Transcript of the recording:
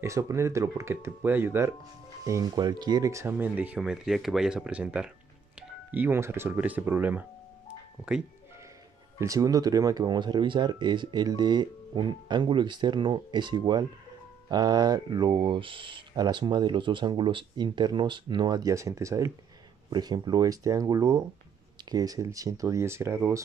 Eso apréndetelo porque te puede ayudar en cualquier examen de geometría que vayas a presentar. Y vamos a resolver este problema, ¿ok? El segundo teorema que vamos a revisar es el de un ángulo externo es igual a la suma de los dos ángulos internos no adyacentes a él. Por ejemplo, este ángulo, que es el 110 grados.